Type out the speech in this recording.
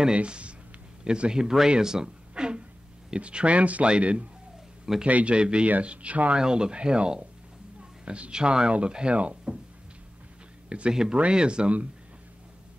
Is a Hebraism. It's translated in the KJV as child of hell. As child of hell. It's a Hebraism.